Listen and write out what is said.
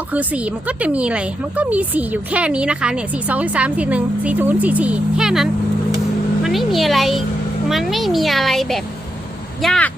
คือ4มันก็จะมีอะไร มันก็มี4อยู่แค่นี้นะคะ เนี่ย42 43 41 40 44แค่นั้น มันไม่มีอะไร มันไม่มีอะไรแบบ ยาก